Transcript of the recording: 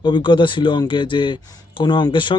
অভিজ্ঞতা ছিল অঙ্কে, যে কোনো অঙ্কের সঙ্গে।